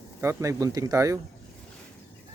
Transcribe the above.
Dapat may gunting tayo.